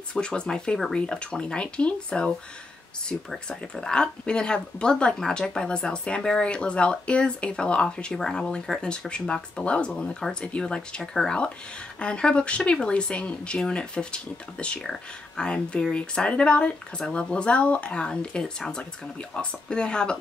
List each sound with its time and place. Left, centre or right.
0.1 s speech: centre
11.0 s speech: centre
12.0 s speech: left
14.8 s speech: centre
15.4 s speech: centre